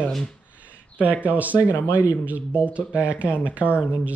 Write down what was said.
In fact, I was thinking I might even just bolt it back on the car and then just